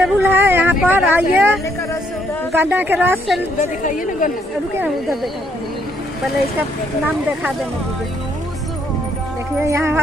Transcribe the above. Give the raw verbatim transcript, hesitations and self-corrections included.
Table है यहाँ पर, आइए गन्ना के रस से दिखाइए ना गन्ना, रुके उधर देखा, पहले इसका नाम दिखा देने दीजिए। देखिए यहाँ।